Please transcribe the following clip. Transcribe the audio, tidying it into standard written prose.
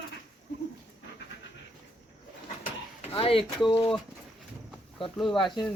આ એક તો કટલું વાસણ.